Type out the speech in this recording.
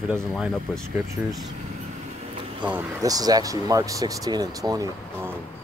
It doesn't line up with scriptures. This is actually Mark 16 and 20.